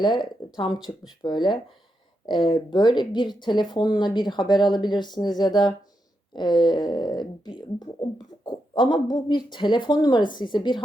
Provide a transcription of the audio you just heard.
Tam çıkmış böyle. Böyle bir telefonla bir haber alabilirsiniz ya da ama bu bir telefon numarası ise bir.